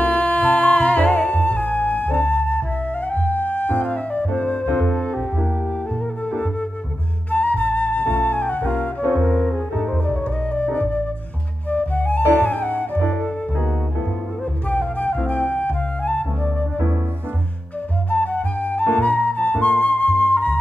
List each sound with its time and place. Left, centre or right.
0.0 s music: left
7.2 s flute: left
9.2 s cello: left
10.0 s music: left
11.7 s flute: left
12.4 s music: left
14.7 s flute: left
18.1 s flute: left